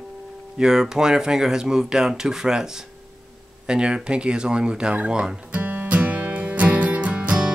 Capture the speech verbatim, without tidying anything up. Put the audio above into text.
Your pointer finger has moved down two frets, and your pinky has only moved down one.